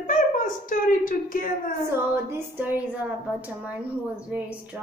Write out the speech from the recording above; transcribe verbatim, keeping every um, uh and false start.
Bible story together. So this story is all about a man who was very strong.